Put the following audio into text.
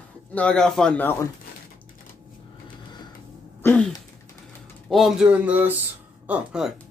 Now I gotta find Mountain. While I'm doing this, oh, hi.